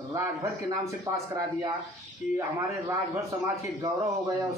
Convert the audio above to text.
राजभर के नाम से पास करा दिया कि हमारे राजभर समाज के गौरव हो गए। और।